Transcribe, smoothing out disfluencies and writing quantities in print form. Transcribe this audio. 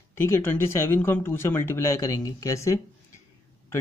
ठीक है, 27 को हम 2 से मल्टीप्लाई करेंगे, कैसे?